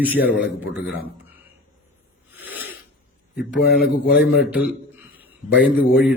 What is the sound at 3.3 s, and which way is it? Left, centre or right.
Speech, left.